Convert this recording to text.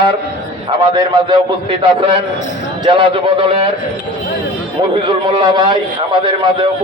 আমাদের মাঝে উপস্থিত আছেন জেলা যুব দলের মফিজুল মোল্লা ভাই আমাদের মাঝে।